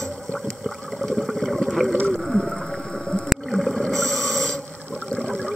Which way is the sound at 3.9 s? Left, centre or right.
Centre.